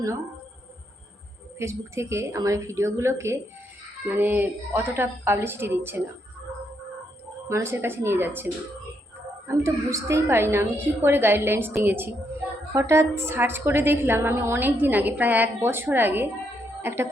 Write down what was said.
Facebook থেকে আমার ভিডিওগুলোকে মানে অতটা পাবলিসিটি দিচ্ছে না, মানুষের কাছে নিয়ে যাচ্ছে না। আমি তো বুঝতেই পারি না আমি কী করে গাইডলাইন্স ভেঙেছি। হঠাৎ সার্চ করে দেখলাম আমি অনেক দিন আগে, প্রায় এক বছর আগে একটা।